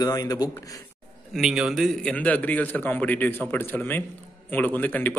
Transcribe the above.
இதுதான் இந்த புக். நீங்கள் வந்து எந்த agriculture competitive exam படித்தாலுமே உங்களுக்கு வந்து கண்டிப்பாக.